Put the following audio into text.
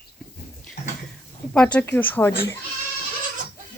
Chłopaczek już chodzi.